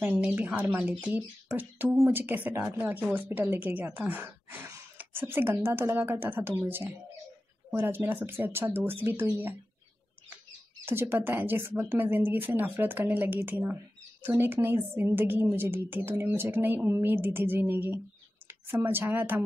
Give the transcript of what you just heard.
Friend ने भी हार मान ली थी, पर तू मुझे कैसे डांट लगा के हॉस्पिटल लेके गया था। सबसे गंदा तो लगा करता था तू मुझे, और आज मेरा सबसे अच्छा दोस्त भी तू ही है। तुझे पता है, जिस वक्त मैं ज़िंदगी से नफ़रत करने लगी थी ना, तूने एक नई ज़िंदगी मुझे दी थी, तूने मुझे एक नई उम्मीद दी थी जीने की। समझाया था।